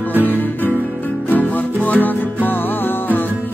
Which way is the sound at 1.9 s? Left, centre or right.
Left.